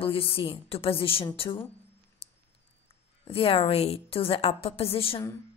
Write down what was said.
WC to position 2, VRA to the upper position.